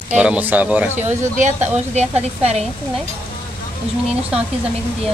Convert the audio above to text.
Bora almoçar, bora. Hoje o dia tá diferente, né? Os meninos estão aqui, os amigos de